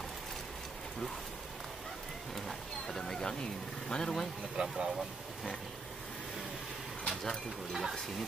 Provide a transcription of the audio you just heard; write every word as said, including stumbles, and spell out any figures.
Duh. Pada megangin. Mana rumahnya? Ini pelan-pelan. Hamzah tuh kalau dia kesini.